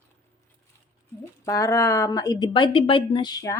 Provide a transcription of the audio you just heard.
Para ma-divide-divide na siya.